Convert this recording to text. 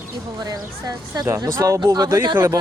І говорили, все Да. Ну, слава дуже гарно. Богу, ви А вода доїхали, бо